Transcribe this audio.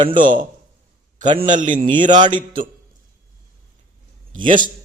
ಕಂಡು ಕಣ್ಣಲ್ಲಿ ನೀರಾಡಿತ್ತು. ಎಷ್ಟು.